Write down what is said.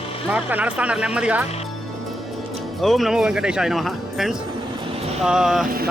మా అక్క నడుస్తున్నారు నెమ్మదిగా. ఓం నమో వెంకటేశాయ నమః. ఫ్రెండ్స్.